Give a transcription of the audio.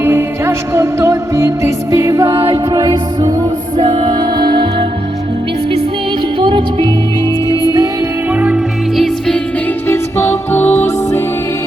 Тяжко тобі, ти співай про Ісуса. Він зміцнить в боротьбі, Він зміцнить в боротьбі і звільнить від спокуси.